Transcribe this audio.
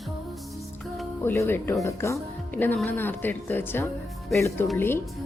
ഉലുവ ഇട്ട് കൊടുക്കുക. പിന്നെ നമ്മൾ നേരത്തെ എടുത്ത് വെച്ച വെളുത്തുള്ളി.